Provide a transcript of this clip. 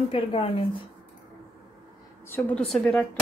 Пергамент. Все буду собирать.